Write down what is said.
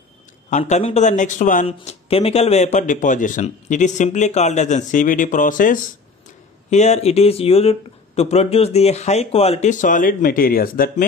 And coming to the next one, chemical vapor deposition. It is simply called as a CVD process. Here it is used to produce the high quality solid materials. That means